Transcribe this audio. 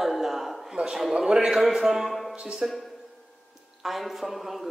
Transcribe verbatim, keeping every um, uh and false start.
MashaAllah. Where are you coming from, sister? I'm from Hungary.